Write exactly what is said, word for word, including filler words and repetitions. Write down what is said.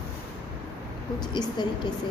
कुछ इस तरीके से।